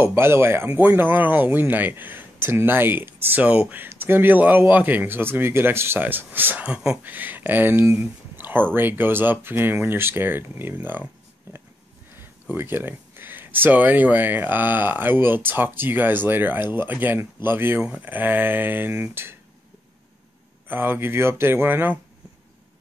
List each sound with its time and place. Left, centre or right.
0.0 s speech: right
8.4 s a sound: right
8.7 s speech: right
12.2 s speech: right
20.6 s speech: right